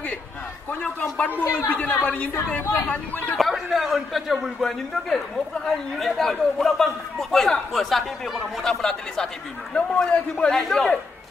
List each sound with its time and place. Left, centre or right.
1.0 s a man's voice: centre
1.7 s speech: left
3.3 s a man's voice: centre